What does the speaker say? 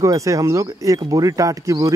को ऐसे हम लोग एक बोरी टाट की बोरी।